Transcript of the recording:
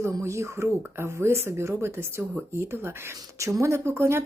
Моїх рук, а ви собі робите з цього ідола. Чому не поклонятися?